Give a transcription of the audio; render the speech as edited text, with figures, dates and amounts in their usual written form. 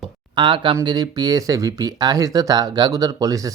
આ કામગીરી PSI VP Ahir તથા ગાગોદર પોલીસ.